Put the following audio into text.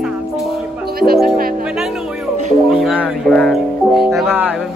3-4 คลิปอะ กูไป subscribe ไปนั่งดูอยู่ ดีมากดีมากบ๊ายบาย。